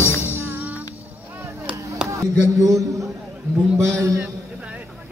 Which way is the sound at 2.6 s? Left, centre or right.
Right.